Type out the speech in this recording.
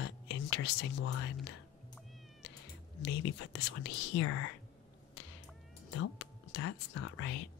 Interesting one. Maybe put this one here. Nope, that's not right.